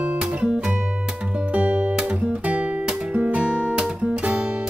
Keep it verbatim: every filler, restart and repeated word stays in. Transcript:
(no speech)